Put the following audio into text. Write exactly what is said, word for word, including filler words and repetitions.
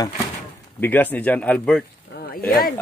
Bigas ni John Albert. Oh, ayan.